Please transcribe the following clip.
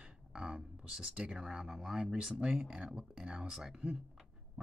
Was just digging around online recently, and I was like,